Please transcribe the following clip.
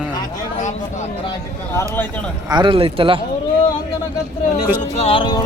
ಆರಲ್ಲ ಐತಲ್ಲ.